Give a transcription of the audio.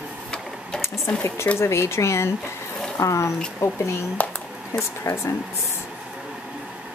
There's some pictures of Adrian opening his presents.